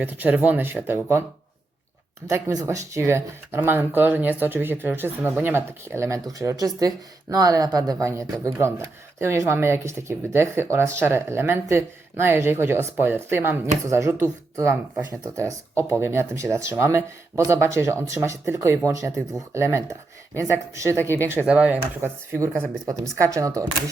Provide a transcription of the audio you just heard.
To czerwone światełko. W takim jest właściwie normalnym kolorze, nie jest to oczywiście przejrzyste, no bo nie ma takich elementów przejrzystych, no ale naprawdę fajnie to wygląda. Tutaj również mamy jakieś takie wydechy oraz szare elementy. No a jeżeli chodzi o spoiler, tutaj mam nieco zarzutów, to Wam właśnie to teraz opowiem, na tym się zatrzymamy, bo zobaczcie, że on trzyma się tylko i wyłącznie na tych dwóch elementach. Więc jak przy takiej większej zabawie, jak na przykład figurka sobie po tym skacze, no to oczywiście